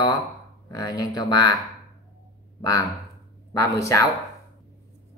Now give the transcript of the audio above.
Nhân cho 3 bằng 36.